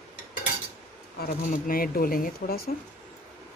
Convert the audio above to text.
और अब हम अपना ये डोलेंगे थोड़ा सा।